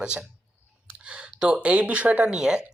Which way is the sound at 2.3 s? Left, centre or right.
Centre.